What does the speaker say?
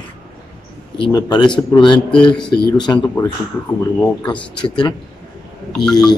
Y me parece prudente seguir usando, por ejemplo, cubrebocas, etcétera, y